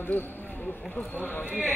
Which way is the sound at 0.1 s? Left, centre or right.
Left.